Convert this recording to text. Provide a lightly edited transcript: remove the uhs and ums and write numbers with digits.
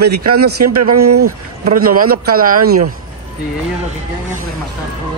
Americanos siempre van renovando cada año. Sí, ellos lo que quieren es rematar todo.